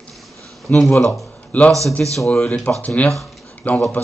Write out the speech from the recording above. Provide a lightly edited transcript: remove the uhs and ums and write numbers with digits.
Donc voilà, là c'était sur les partenaires. Là on va passer.